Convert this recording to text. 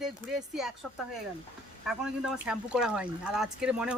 ঘুরে এসেছি, এক সপ্তাহ হয়ে গেল, এখনও কিন্তু আমার শ্যাম্পু করা হয়নি। আর আজকের মনে